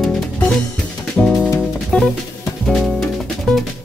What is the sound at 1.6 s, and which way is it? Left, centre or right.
Music, centre.